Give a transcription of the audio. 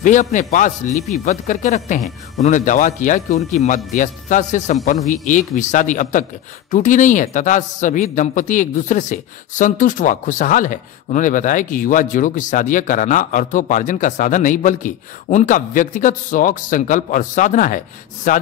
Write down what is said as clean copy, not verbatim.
वे अपने पास लिपिबद्ध करके रखते हैं। उन्होंने दावा किया कि उनकी मध्यस्थता से संपन्न हुई एक भी शादी अब तक टूटी नहीं है तथा सभी दंपति एक दूसरे से संतुष्ट व खुशहाल है। उन्होंने बताया कि युवा जोड़ों की शादियां कराना अर्थोपार्जन का साधन नहीं बल्कि उनका व्यक्तिगत शौक, संकल्प और साधना है।